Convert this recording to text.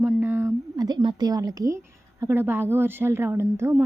మొన్న అదే మా అత్తయ్య వాళ్ళకి అక్కడ బాగా వర్షాలు రావడంతో.